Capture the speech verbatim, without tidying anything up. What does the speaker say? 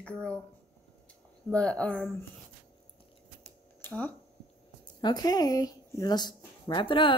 Girl. But, um, huh? Okay, let's wrap it up.